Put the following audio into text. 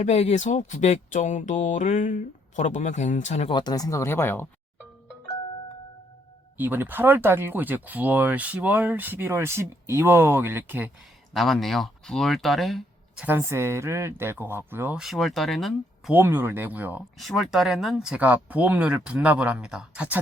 800에서 900 정도를 벌어보면 괜찮을 것 같다는 생각을 해봐요. 이번이 8월 달이고 이제 9월, 10월, 11월, 12월 이렇게 남았네요. 9월 달에 재산세를 낼 것 같고요. 10월 달에는 보험료를 내고요. 10월 달에는 제가 보험료를 분납을 합니다. 4차.